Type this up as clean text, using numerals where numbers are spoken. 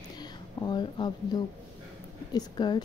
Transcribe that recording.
और आप लोग स्कर्ट।